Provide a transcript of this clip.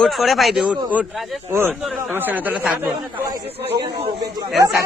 উঠ, পরে পাইবে, উঠ উঠ উঠ, সমস্যা না, তোরা থাকবো।